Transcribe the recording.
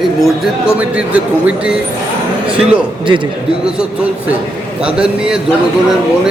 এই মসজিদ কমিটির যে কমিটি ছিল, জি জি 2 বছর চলছে, তাদের নিয়ে জনগণের মনে।